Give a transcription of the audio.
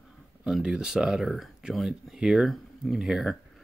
Undo the solder joint here and here.